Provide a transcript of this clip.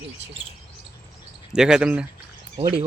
દેખાય તમને? હોડી.